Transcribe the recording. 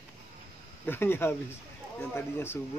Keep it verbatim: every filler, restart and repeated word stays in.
Daunnya habis. Yang tadinya subur.